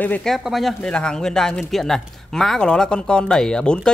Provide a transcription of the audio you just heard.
BV kép các bác nhá. Đây là hàng nguyên đai nguyên kiện này. Mã của nó là con đẩy 4 kênh.